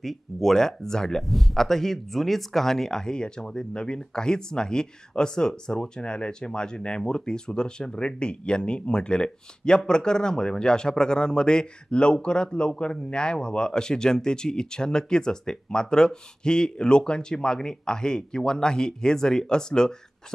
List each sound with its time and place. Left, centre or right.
0.0 s speech: centre
1.2 s speech: centre